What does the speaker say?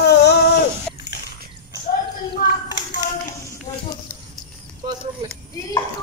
बस रोक ले।